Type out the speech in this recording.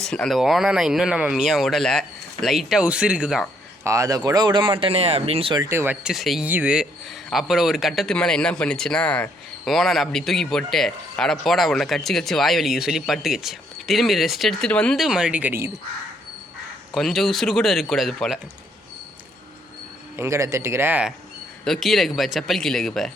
அந்த ஓனா நான் இன்னும் நம்ம மியா விடலை, லைட்டாக உசுருக்கு தான், அதை கூட விட மாட்டேனே அப்படின்னு சொல்லிட்டு வச்சு செய்யுது. அப்புறம் ஒரு கட்டத்துக்கு மேலே என்ன பண்ணுச்சுன்னா, ஓனான் அப்படி தூக்கி போட்டு அட போடா உன்னை கடிச்சு கடிச்சு வாய் வலிக்குது சொல்லி பட்டுக்குச்சு. திரும்பி ரெஸ்ட் எடுத்துகிட்டு வந்து மறுபடியும் கடிக்குது. கொஞ்சம் உசுறு கூட இருக்கக்கூடாது போல். எங்கடா தட்டுக்கிற? இதோ கீழே இருக்குப்பா, செப்பல் கீழே இருக்குப்பா.